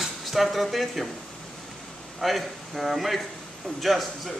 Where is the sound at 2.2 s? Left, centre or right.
Centre.